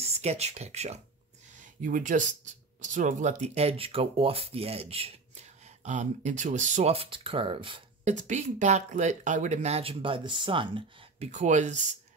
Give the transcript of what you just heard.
Sketch picture. You would just sort of let the edge go off the edge into a soft curve. It's being backlit, I would imagine, by the sun, because